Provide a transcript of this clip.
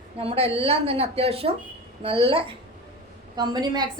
നമ്മുടെ എല്ലാം തന്നെ അത്യാവശ്യം നല്ല കമ്പനി മാക്സ്.